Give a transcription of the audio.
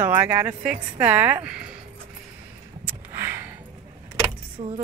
So I gotta fix that. Just a little.